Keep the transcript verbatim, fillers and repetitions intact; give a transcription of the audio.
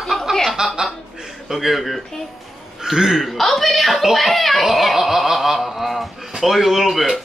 Okay. Okay, okay. Okay. Open it all the way! Only a little bit.